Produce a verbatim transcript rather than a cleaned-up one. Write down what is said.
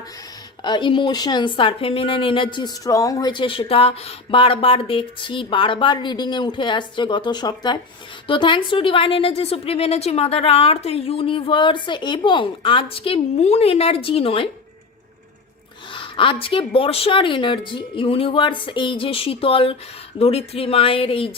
Emotions, তার feminine energy strong হয়েছে, সেটা বারবার দেখছি, বারবার রিডিংয়ে উঠে আসছে গত সপ্তাহে। তো thanks to divine energy, supreme energy, mother earth, universe. এবং আজকে মুন এনার্জি নয়, আজকে বর্ষার এনার্জি। ইউনিভার্স এই যে শীতল ধরিত্রী মায়ের এই।